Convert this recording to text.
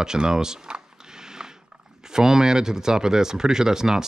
Touching those. Foam added to the top of this. I'm pretty sure that's not